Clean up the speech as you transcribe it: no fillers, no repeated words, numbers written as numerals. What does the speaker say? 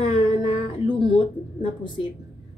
Na lumot na pusit.